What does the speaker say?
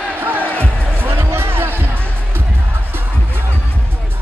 21 seconds.